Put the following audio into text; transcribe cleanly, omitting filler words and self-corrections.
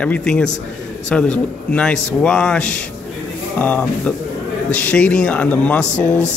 Everything is, so there's a nice wash. The shading on the muscles.